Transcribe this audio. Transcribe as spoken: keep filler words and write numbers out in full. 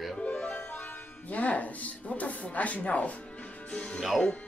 Yes. What the fuck? Actually, no. No?